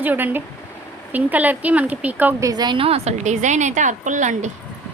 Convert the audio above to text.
చూడండి, పింక్ కలర్కి మనకి పీకాక్ డిజైన్. అసలు డిజైన్ అయితే అర్పుల్ అండి.